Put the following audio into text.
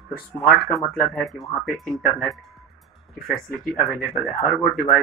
तो स्मार्ट का मतलब है कि वहाँ पे इंटरनेट की फैसिलिटी अवेलेबल है। हर वो डिवाइस।